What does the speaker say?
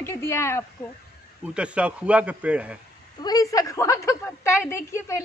के दिया है आपको। वो तो सखुआ के पेड़ है। वही सखुआ का पत्ता है, देखिए पहले।